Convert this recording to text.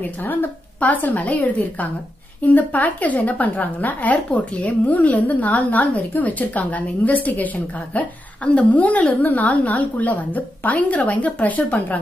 அந்த பார்சல் மேல எழுதியிருக்காங்க. இந்த பேக்கேஜ் என்ன பண்றாங்கன்னா ஏர்போர்ட்லயே 3ல இருந்து 4 நாள் வரைக்கும் வச்சிருக்காங்க அந்த இன்வெஸ்டிகேஷனுக்காக. அந்த 3ல இருந்து 4 நாளுக்குள்ள வந்து பயங்கர பயங்கர ப்ரெஷர் பண்றாங்க.